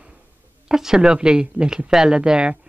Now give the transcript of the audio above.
That's a lovely little fella there.